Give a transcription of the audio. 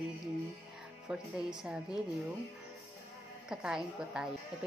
Evening. For today's video, kakain po tayo. Ito.